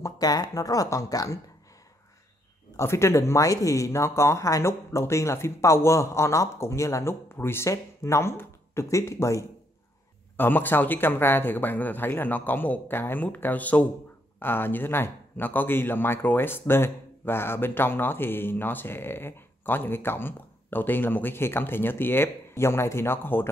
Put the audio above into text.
Mắt cá nó rất là toàn cảnh. Ở phía trên đỉnh máy thì nó có hai nút, đầu tiên là phím power on off cũng như là nút reset nóng trực tiếp thiết bị. Ở mặt sau chiếc camera thì các bạn có thể thấy là nó có một cái mút cao su như thế này, nó có ghi là micro SD và ở bên trong nó thì nó sẽ có những cái cổng. Đầu tiên là một cái khe cắm thẻ nhớ TF. Dòng này thì nó có hỗ trợ.